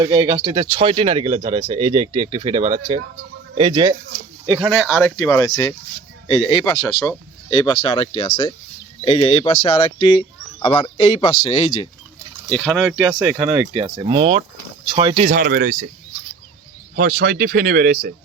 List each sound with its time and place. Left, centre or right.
0.0 s speech: centre
4.4 s speech: centre
4.9 s speech: centre; by 11.9 s left
12.5 s speech: centre
13.7 s speech: right
15.3 s speech: right
16.9 s speech: right